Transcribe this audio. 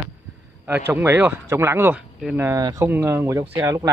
chống ấy rồi, chống nắng rồi, nên là không ngồi trong xe lúc nào.